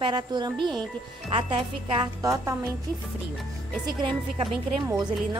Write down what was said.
Temperatura ambiente até ficar totalmente frio. Esse creme fica bem cremoso, ele não